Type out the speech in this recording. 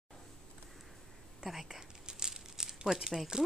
Давай-ка. Вот тебе игрушка.